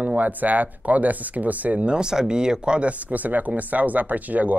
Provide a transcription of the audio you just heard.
No WhatsApp, qual dessas que você não sabia, qual dessas que você vai começar a usar a partir de agora.